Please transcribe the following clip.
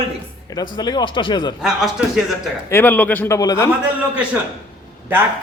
এটা হচ্ছে তাহলে 88,000। হ্যাঁ, 88,000 টাকা। এবার লোকেশনটা বলে দেন। আমাদের লোকেশন ঢাকা।